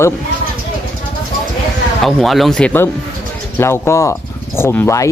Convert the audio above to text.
ปุ๊บ เอาหัวลงเสร็จปุ๊บ เราก็ข่มไว้